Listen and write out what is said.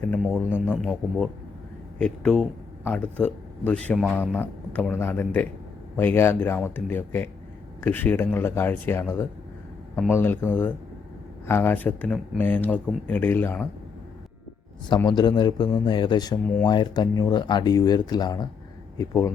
മുകളിൽ നിന്ന് നോക്കുമ്പോൾ ഏറ്റവും അടുത്ത് ദൃശ്യമാകുന്ന തമിഴ്നാടിന്റെ വൈഗ ഗ്രാമത്തിന്റെയൊക്കെ കൃഷിയിടങ്ങളുടെ കാഴ്ചയാണത്. നമ്മൾ നിൽക്കുന്നത് ആകാശത്തിനും മേഘങ്ങൾക്കും ഇടയിലാണ്. സമുദ്രനിരപ്പിൽ നിന്ന് ഏകദേശം 3500 അടി ഉയരത്തിലാണ് ഇപ്പോൾ.